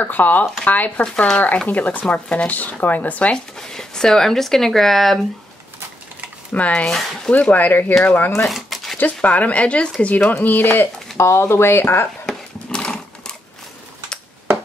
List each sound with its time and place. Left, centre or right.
0.0 s speech: left
1.0 s speech: centre
1.7 s speech: left
3.5 s speech: centre
6.5 s speech: left
6.9 s speech: centre
7.2 s speech: left
7.5 s speech: left
8.5 s a sound: centre
8.9 s speech: left
10.4 s speech: left
11.1 s speech: left
12.3 s a sound: centre